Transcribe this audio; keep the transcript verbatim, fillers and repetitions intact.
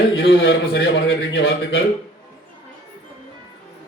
இருபதாயிரமும் சரியா பணம் கட்டுறீங்க, வாழ்த்துக்கள்.